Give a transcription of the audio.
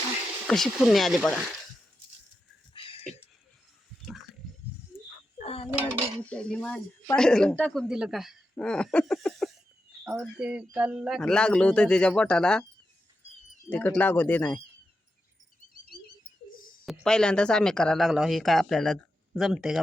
कशी फुडणी आली बघा. पाणी टाकून दिलं का? अहो, ते काल लागलं होतं त्याच्या बोटाला, तिकट लागू दे नाही. पहिल्यांदाच आम्ही करायला लागलो, हे काय आपल्याला जमते का?